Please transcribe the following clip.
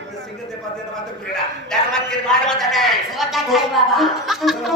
சிங்கத்தை பார்த்து என்ன வார்த்தை புரியல? தர்மத்தில் வாழ்வதனை. சிவத்தாய் பாபா.